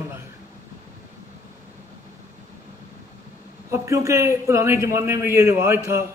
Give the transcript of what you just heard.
होना है। अब क्योंकि पुराने ज़माने में ये रिवाज था।